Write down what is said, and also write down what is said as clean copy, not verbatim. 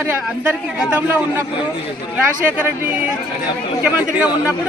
అందరికీ గతంలో ఉన్నప్పుడు రాజశేఖర రెడ్డి ముఖ్యమంత్రిగా ఉన్నప్పుడు.